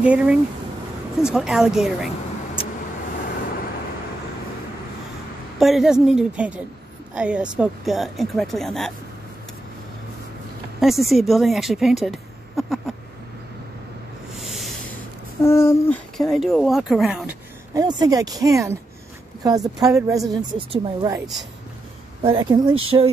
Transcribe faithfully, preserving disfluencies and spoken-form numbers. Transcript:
Alligatoring? I think it's called alligatoring. But it doesn't need to be painted. I uh, spoke uh, incorrectly on that. Nice to see a building actually painted. um, can I do a walk around? I don't think I can because the private residence is to my right. But I can at least show you.